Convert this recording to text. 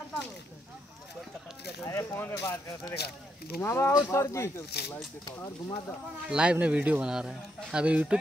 अरे फोन पे बात करते देखा। घुमावा आओ सर जी और घुमा दो। लाइव ने वीडियो बना रहे हैं अभी यूट्यूब।